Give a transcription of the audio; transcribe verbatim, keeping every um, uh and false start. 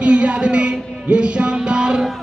की याद में ये शानदार।